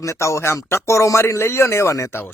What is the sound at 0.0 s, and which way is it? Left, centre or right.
Speech, left.